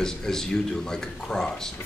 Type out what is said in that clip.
As you do, like a cross.